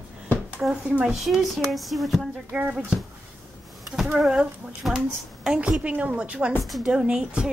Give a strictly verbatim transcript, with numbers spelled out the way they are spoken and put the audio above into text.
Go through my shoes here, see which ones are garbage to throw out, which ones I'm keeping them, which ones to donate to.